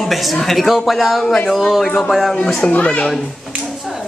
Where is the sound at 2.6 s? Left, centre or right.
Left.